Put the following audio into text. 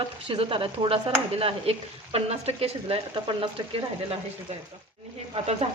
शिजत आला, थोडासा राहिलेला आहे. एक 50% शिजला आहे, आता 50% राहिलेला आहे शिजायचा. आणि हे आता.